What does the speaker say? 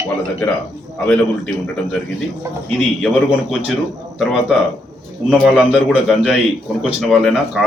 వాళ్ళ దగ్గర అవైలబిలిటీ ఉండటం జరిగింది. ఇది ఎవరు కొనుక్కొచ్చారు, తర్వాత ఉన్న వాళ్ళందరూ కూడా గంజాయి కొనుక్కొచ్చిన వాళ్ళైనా?